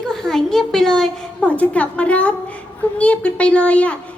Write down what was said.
ก็หายเงียบไปเลย บอกจะกลับมารับ ก็เงียบกันไปเลยอ่ะ